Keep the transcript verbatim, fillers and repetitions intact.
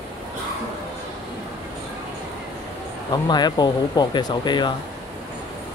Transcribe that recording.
咁係一部好薄嘅手機啦。